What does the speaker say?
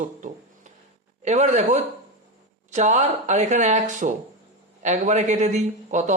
সত্য। এবার দেখো 4 আর এখানে 100 একবারে কেটে দিই, কত?